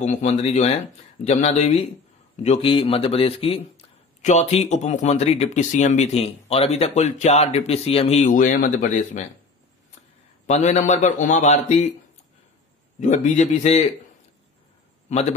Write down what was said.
मुख्यमंत्री जो हैं जमुना देवी, जो कि मध्य प्रदेश की चौथी उप मुख्यमंत्री डिप्टी सीएम भी थी और अभी तक कुल 4 डिप्टी सीएम ही हुए हैं मध्य प्रदेश में। 15वें नंबर पर उमा भारती जो है बीजेपी से मध्य।